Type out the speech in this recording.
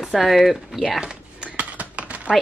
So yeah. I